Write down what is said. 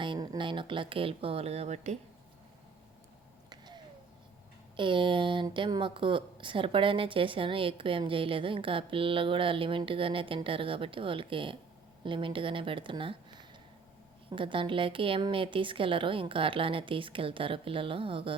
9 o'clockకి వెళ్ళిపోవాలి కాబట్టి. అంటే మాకు సరిపడానే చేశాను, ఎక్కువ ఏం చేయలేదు. ఇంకా పిల్లలు కూడా లిమిట్గానే తింటారు కాబట్టి వాళ్ళకి లిమిట్గానే పెడుతున్నా. ఇంకా దాంట్లోకి ఏమి తీసుకెళ్ళరు, ఇంకా అట్లానే తీసుకెళ్తారు పిల్లలు. ఒక.